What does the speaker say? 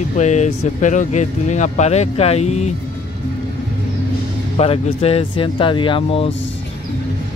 Pues espero que Tilín aparezca ahí para que ustedes sientan, digamos,